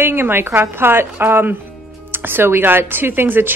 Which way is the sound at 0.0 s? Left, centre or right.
Right.